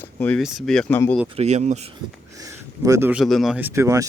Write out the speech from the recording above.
Уявіть собі, як нам було приємно, що видовжили ноги співачці.